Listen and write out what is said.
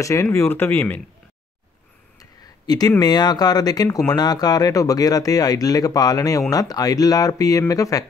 වශයෙන් විවෘත වීමෙන්. ඉතින් මේ ආකාර දෙකෙන් කුමන ආකාරයට ඔබගේ රථයේ අයිඩල් එක පාලනය වුණත් අයිඩල් RPM එක.